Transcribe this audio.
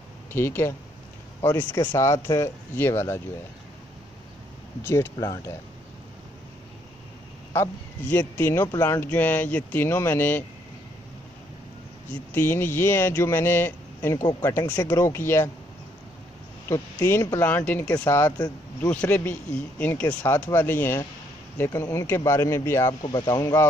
ठीक है। और इसके साथ ये वाला जो है जेड प्लांट है। अब ये तीनों प्लांट जो हैं, ये तीनों मैंने, ये तीन ये हैं जो मैंने इनको कटिंग से ग्रो किया है। तो तीन प्लांट इनके साथ दूसरे भी इनके साथ वाले ही हैं, लेकिन उनके बारे में भी आपको बताऊंगा।